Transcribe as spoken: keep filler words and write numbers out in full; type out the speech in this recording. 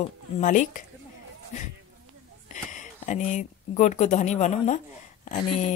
मालिक अनि गोठको धनी भनौँ न। अनि।